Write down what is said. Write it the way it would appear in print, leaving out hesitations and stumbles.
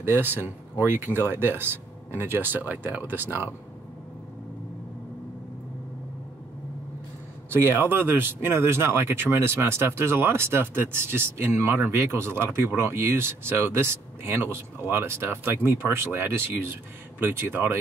This, and or you can go like this and adjust it like that with this knob. So yeah, although there's, you know, there's not like a tremendous amount of stuff, there's a lot of stuff that's just in modern vehicles a lot of people don't use. So this handles a lot of stuff. Like me personally, I just use Bluetooth audio.